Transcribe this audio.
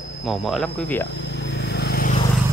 Màu mỡ lắm quý vị ạ.